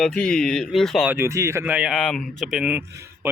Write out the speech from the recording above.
ที่รีสอร์ทอยู่ที่ในอามจะเป็น